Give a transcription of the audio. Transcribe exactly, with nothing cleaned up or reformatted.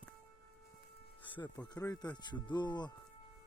Все покрито, чудово.